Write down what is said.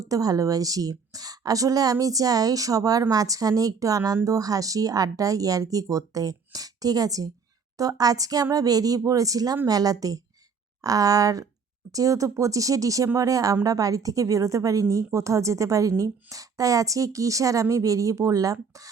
করতে ভালোবাসি। আসলে আমি চাই সবার মাঝখানে একটু আনন্দ, হাসি, আড্ডা, ইয়ার্কি করতে, ঠিক আছে? তো আজকে আমরা বেরিয়ে পড়েছিলাম মেলাতে। আর যেহেতু 25শে ডিসেম্বরে আমরা বাড়ি থেকে বেরোতে পারিনি, কোথাও যেতে পারিনি, তাই আজকে কিস আর আমি বেরিয়ে পড়লাম।